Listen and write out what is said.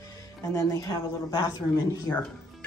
And then they have a little bathroom in here.